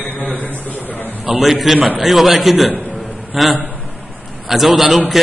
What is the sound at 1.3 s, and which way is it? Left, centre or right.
A man's voice, centre.